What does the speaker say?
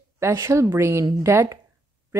Special brain that.